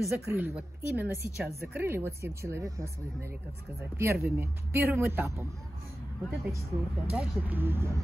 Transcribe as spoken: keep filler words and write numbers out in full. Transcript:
Закрыли, вот именно сейчас закрыли, вот семь человек нас выгнали, как сказать, первыми, первым этапом. Вот это четвертое, дальше третье.